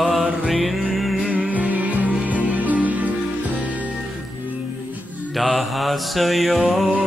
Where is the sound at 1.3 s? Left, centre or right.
Right.